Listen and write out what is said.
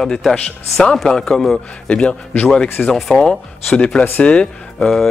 Des tâches simples, comme eh bien, jouer avec ses enfants, se déplacer,